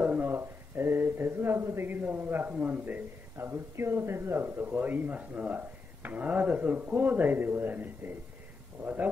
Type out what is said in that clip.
の哲学的な学問で仏教哲学とこう言いますのは、まだその広大でございまして、私。